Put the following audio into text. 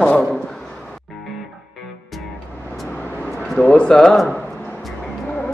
Dosa.